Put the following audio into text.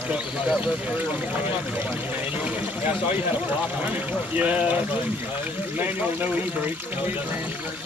I saw you had a block on there. Yeah, manual, no e-brake.